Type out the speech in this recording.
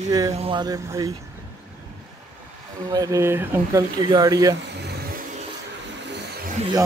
ये हमारे भाई मेरे अंकल की गाड़ी है। यहाँ।